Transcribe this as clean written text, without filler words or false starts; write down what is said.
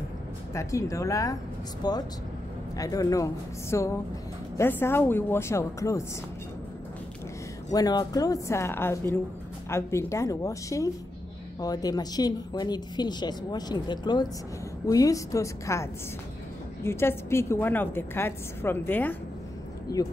$13 spot. I don't know. So that's how we wash our clothes. When our clothes have been done washing, or the machine, when it finishes washing the clothes, we use those cards. You just pick one of the cards from there. You